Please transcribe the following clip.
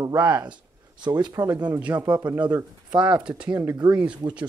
Rise. So it's probably going to jump up another 5 to 10 degrees, which will